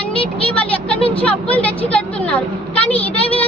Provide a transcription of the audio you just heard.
అన్నిటికీ వాళ్ళు ఎక్కడి నుంచి అప్పులు తెచ్చి కడుతున్నారు. కానీ ఇదే విధంగా.